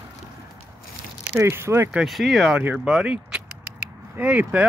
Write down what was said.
Hey, Slick, I see you out here, buddy. Hey, pal.